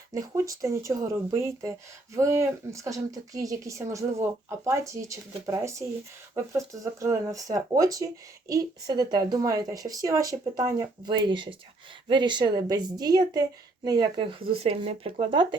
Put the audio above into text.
Не хочете нічого робити, ви, скажімо, такі якісь, можливо, апатії чи в депресії, ви просто закрили на все очі і сидите, думаєте, що всі ваші питання вирішаться. Вирішили бездіяти, ніяких зусиль не прикладати.